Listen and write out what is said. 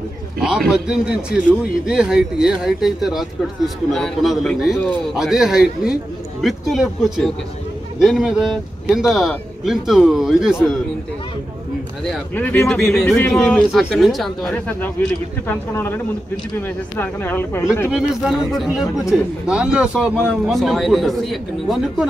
ఆ 18 ఇంచీలు ఇదే హైట్, ఏ హైట్ అయితే రాతికట్టు తీసుకున్నారో పునాదులన్నీ అదే హైట్ ని బ్రిక్తో లేపుకొచ్చేది. దేని మీద కింద ప్లింత్ ఇదే ప్లింత్ బీమ్ వేసేసి దాని మీద కట్టుకుని లేపుకొచ్చేది. దానిలో మనం నింపుకుంటారు. మనం నింపుకొని.